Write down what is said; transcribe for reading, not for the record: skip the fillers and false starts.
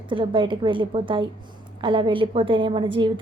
బయటకు వెళ్ళిపోతాయి. అలా వెళ్ళిపోతేనే మన జీవితం.